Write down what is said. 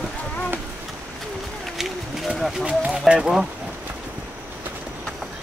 आएको।